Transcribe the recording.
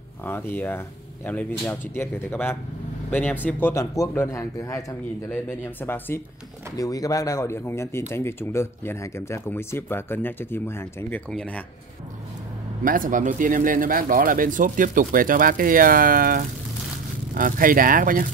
Đó, thì em lấy video chi tiết gửi tới các bác. Bên em ship code toàn quốc, đơn hàng từ 200.000 trở lên bên em sẽ bao ship. Lưu ý các bác đã gọi điện không nhắn tin tránh việc trùng đơn, nhận hàng kiểm tra cùng với ship và cân nhắc trước khi mua hàng, tránh việc không nhận hàng. Mã sản phẩm đầu tiên em lên cho bác đó là bên shop tiếp tục về cho bác cái khay đá các bác nhé.